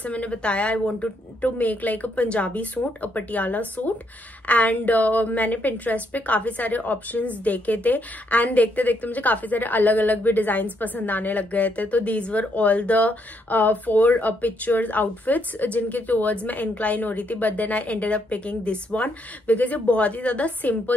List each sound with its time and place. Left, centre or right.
0.0 s a woman's voice: left